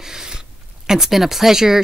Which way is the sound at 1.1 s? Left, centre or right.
Centre.